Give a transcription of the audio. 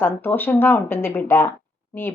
సంతోషంగా ఉంటుంది బిడ్డ. నీ.